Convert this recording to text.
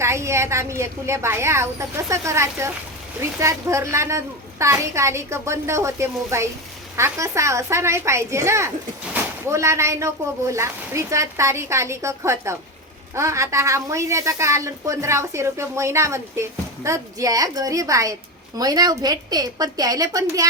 काही आहेत, आम्ही एकुल्या बाया आहो, तर कसं करायचं? रिचार्ज भरला ना, तारीख आली का बंद होते मोबाईल. हा कसा? असा नाही पाहिजे ना. बोला नाही नको बोला, रिचार्ज तारीख आली का खतम. आता हा महिन्याचा का आलं 1500 रुपये महिना म्हणते, तर ज्या गरीब आहेत महिना भेटते, पण त्याला पण द्या.